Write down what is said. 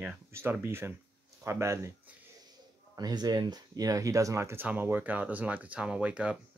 Yeah, we started beefing quite badly. On his end, you know, he doesn't like the time I work out, doesn't like the time I wake up.